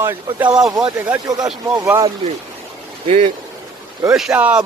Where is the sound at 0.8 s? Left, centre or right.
Right.